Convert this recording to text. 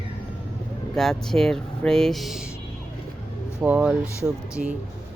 গাছের ফ্রেশ ফল সবজি।